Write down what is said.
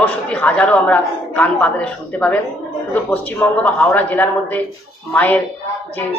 সরস্বতী হাজারও আমরা কান পাতলে শুনতে পাবেন। শুধু পশ্চিমবঙ্গ বা হাওড়া জেলার মধ্যে মায়ের যে